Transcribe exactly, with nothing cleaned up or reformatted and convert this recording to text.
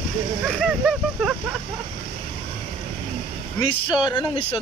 Mission! Anong mission?